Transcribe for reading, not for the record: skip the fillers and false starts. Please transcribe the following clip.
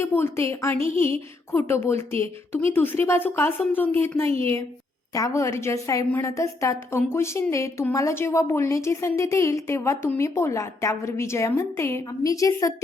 बोलते आणि ही खोटं बोलते. तुम्ही दुसरी बाजू का समजून घेत नाहीये? त्यावर जज साहेब म्हणत असतात, अंकुश शिंदे, तुम्हाला जेव्हा बोलण्याची संधी देईल तेव्हा तुम्ही बोला. त्यावर विजया म्हणते, आम्ही जे सत्य